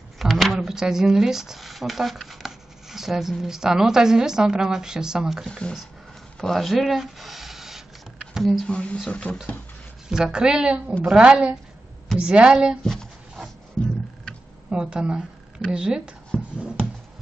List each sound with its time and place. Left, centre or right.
0.2 s speech: centre
5.5 s speech: centre
8.6 s speech: centre
10.0 s a woman's voice: centre
14.7 s a woman's voice: centre
16.3 s a sound: centre